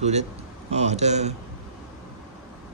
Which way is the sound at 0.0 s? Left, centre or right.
Right.